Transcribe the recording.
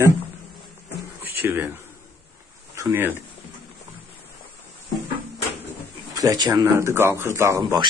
Fikir verin. Tuneldir. Pilləkənlərdir, qalxır dağın başı.